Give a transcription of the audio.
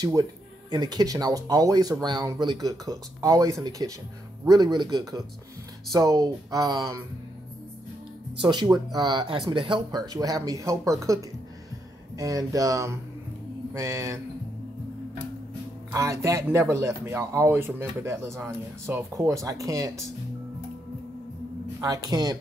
She would, in the kitchen, I was always around really good cooks, always in the kitchen, really, really good cooks. So she would ask me to help her. She would have me help her cook it. And man, that never left me. I always remember that lasagna. So of course I can't.